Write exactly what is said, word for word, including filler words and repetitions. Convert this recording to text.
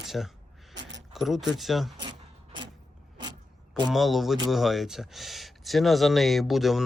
Крутиться, помалу видвигається. Ціна за неї буде в